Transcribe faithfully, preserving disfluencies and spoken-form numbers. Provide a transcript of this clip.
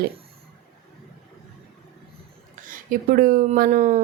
ఇప్పుడు మనం.